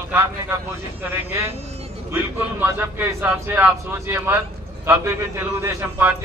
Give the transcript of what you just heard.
ललकारने का कोशिश करेंगे। बिल्कुल मजहब के हिसाब से आप सोचिए मत, कभी भी तेलुगुदेशम पार्टी।